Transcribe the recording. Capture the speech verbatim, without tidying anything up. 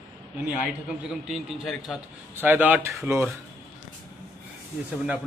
यानी हाइट है कम से कम तीन तीन चार एक सात शायद आठ फ्लोर। ये सब ने।